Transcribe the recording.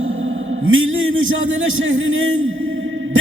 Milli mücadele şehrinin.